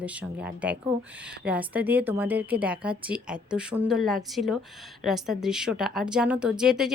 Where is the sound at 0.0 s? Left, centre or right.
Centre.